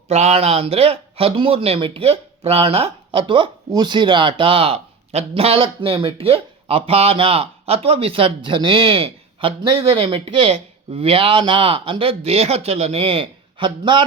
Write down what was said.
ಪ್ರಾಣ ಅಂದರೆ 13ನೇ ಮೆಟ್ಟಿಗೆ ಪ್ರಾಣ ಅಥವಾ ಉಸಿರಾಟ. 14ನೇ ಮೆಟ್ಟಿಗೆ ಅಪಾನ ಅಥವಾ ವಿಸರ್ಜನೆ. 15ನೇ ಮೆಟ್ಟಿಗೆ ವ್ಯಾನ ಅಂದರೆ ದೇಹ ಚಲನೆ. 16.